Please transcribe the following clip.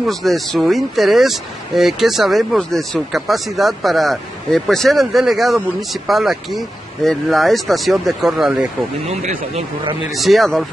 De su interés, qué sabemos de su capacidad para pues ser el delegado municipal aquí en la estación de Corralejo. Mi nombre es Adolfo Ramírez. Sí, Adolfo.